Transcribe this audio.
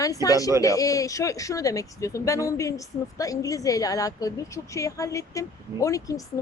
Ki Yani sen ben böyle yaptım. şimdi şunu demek istiyorsun. Ben 11. sınıfta İngilizce ile alakalı birçok şeyi hallettim. Hı. 12.